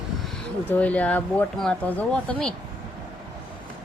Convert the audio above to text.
જોઈ લે, આ બોટમાં તો જુઓ તમે.